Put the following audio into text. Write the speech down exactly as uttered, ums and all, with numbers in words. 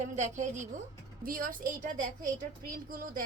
আমি দেখাই দিব। ভিউয়ার্স, এইটা দেখো, এটার প্রিন্টগুলো।